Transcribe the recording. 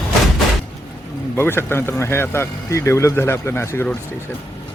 बघू शकता मित्रांनो, हे आता किती डेव्हलप झालं आपलं नाशिक रोड स्टेशन.